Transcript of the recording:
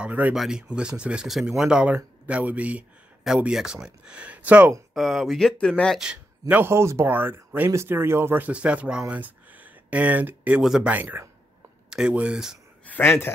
If everybody who listens to this can send me $1, that would be excellent. So we get the match, No Holds Barred, Rey Mysterio versus Seth Rollins, and it was a banger. It was fantastic.